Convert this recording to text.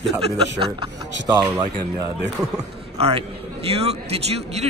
Got me the shirt. She thought I would like it, and yeah, I do. All right. You did.